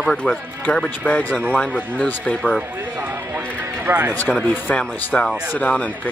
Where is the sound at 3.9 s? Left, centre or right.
Right.